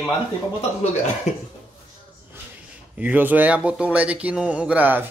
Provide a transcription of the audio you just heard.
Queimado tem pra botar no lugar. E o Josué já botou o LED aqui no grave.